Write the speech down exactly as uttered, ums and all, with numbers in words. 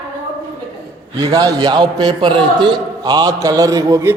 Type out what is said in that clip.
ಹೋಗ್ಬಿಡ್ಬೇಕಲ್ಲಿ. ಈಗ ಯಾವ ಪೇಪರ್ ಐತಿ, ಆ ಕಲರಿಗೆ ಹೋಗಿ.